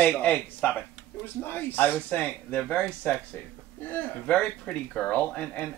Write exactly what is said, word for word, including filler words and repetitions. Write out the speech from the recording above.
Hey, hey, stop it. It was nice. I was saying they're very sexy. Yeah. You're a very pretty girl, and, and.